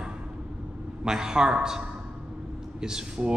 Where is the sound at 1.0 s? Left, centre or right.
Centre.